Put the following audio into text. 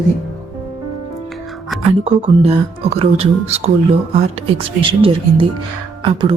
అనుకోకుండా ఒకరోజు స్కూల్లో ఆర్ట్ ఎగ్జిబిషన్ జరిగింది. అప్పుడు.